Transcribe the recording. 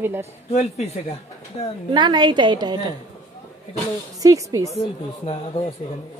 12 piece এটা। না না, এইটা এটা এটা হলো 6 পিস। 12 পিস না, আরো আছে এখানে।